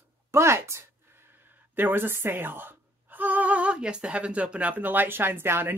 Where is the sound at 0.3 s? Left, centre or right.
Right.